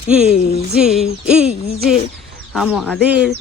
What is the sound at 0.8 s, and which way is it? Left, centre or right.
Speech, centre.